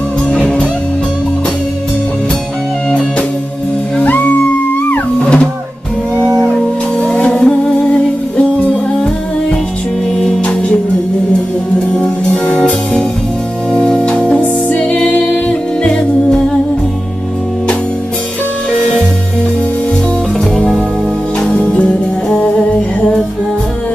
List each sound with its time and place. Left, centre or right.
0.3 s music: centre
4.0 s music: left
5.2 s drum: left
7.2 s music: centre
10.1 s music: centre
12.4 s music: centre
13.7 s organ: centre
14.8 s a capella: left
21.5 s music: centre